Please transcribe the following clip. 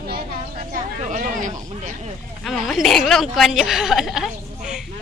เอาลงในหมองมันแดงเออ เอาหมองมันแดงลงก่อนอย่าพอเลย